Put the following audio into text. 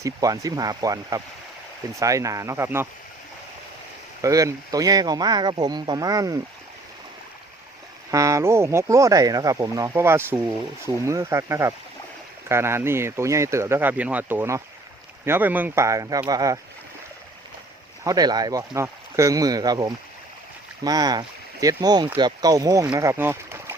10 ปอนด์15 ปอนด์ครับ เป็นไซส์หนาเนาะครับเนาะ เผอิญตัวใหญ่เข้ามาครับผมประมาณ5 โล6 โลได้นะครับผมเนาะเพราะว่าสู่มือคักนะครับ ขนาดนี้ตัวใหญ่เติบนะครับเห็นหัวตัวเนาะ เดี๋ยวไปเมืองป่ากันครับว่า เขาได้หลายบ่เนาะเครื่องมือครับผม มา7 โมงเกือบ9 โมงนะครับเนาะ